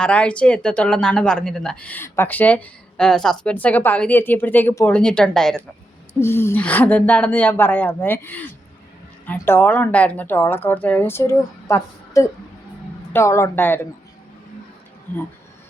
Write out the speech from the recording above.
ഞായറാഴ്ച എത്തത്തുള്ളെന്നാണ് പറഞ്ഞിരുന്നത്. പക്ഷേ സസ്പെൻസൊക്കെ പകുതി എത്തിയപ്പോഴത്തേക്ക് പൊളിഞ്ഞിട്ടുണ്ടായിരുന്നു. അതെന്താണെന്ന് ഞാൻ പറയാമേ. ടോളുണ്ടായിരുന്നു. ടോളൊക്കെ കൊടുത്ത് ഏകദേശം ഒരു 10 ടോളുണ്ടായിരുന്നു.